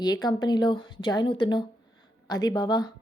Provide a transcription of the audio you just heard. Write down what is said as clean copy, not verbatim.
ఏ కంపెనీలో జాయిన్ అవుతున్నావు? అది బావా.